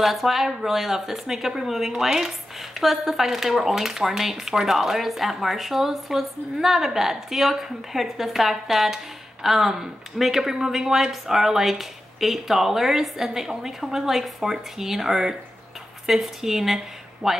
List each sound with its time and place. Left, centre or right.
0.0 s speech: centre